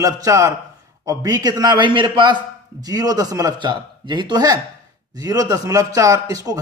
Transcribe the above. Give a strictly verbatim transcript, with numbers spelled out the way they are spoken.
चार और बी कितना है भाई मेरे पास जीरो दशमलव चार, यही तो है जीरो दशमलव चार। इसको।